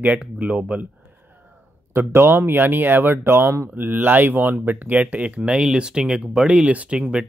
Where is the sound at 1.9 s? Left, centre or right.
Right.